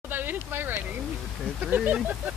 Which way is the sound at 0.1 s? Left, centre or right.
Right.